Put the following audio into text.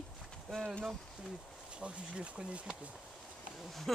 Non, je crois que je les reconnais plus, quoi.